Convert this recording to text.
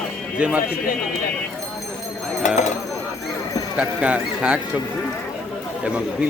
যে মার্কেটে টাটকা শাক সবজি এবং।